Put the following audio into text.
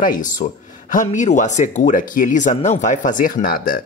Isso. Ramiro assegura que Elisa não vai fazer nada.